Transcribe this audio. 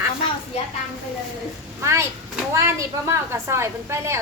ป้าเมาเสียตังค์ไปเลย ไม่ เมื่อวานนี่ป้าเมาก็ซอยเพิ่นไปแล้ว